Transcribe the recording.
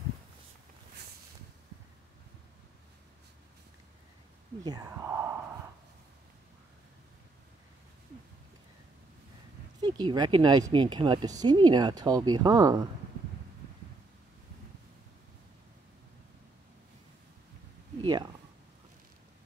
Yeah. I think you recognize me and come out to see me now, Toby, huh? Yeah.